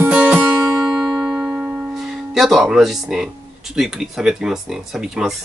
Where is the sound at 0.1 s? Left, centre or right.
Centre.